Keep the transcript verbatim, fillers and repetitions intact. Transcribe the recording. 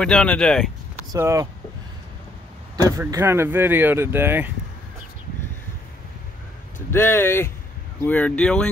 We done today? So, different kind of video today. Today, we are dealing